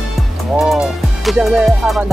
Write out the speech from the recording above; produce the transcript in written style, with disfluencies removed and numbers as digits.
哦，就像在《阿凡达》。